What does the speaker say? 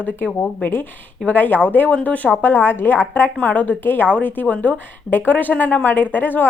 ಅದಕ್ಕೆ ಹೋಗಬೇಡಿ. ಇವಾಗ ಯಾವುದೇ ಒಂದು ಶಾಪಲ್ಲಿ ಆಗಲಿ ಅಟ್ರ್ಯಾಕ್ಟ್ ಮಾಡೋದಕ್ಕೆ ಯಾವ ರೀತಿ ಒಂದು ಡೆಕೋರೇಷನನ್ನು ಮಾಡಿರ್ತಾರೆ. ಸೊ.